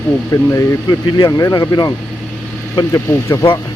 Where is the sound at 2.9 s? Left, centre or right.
Left.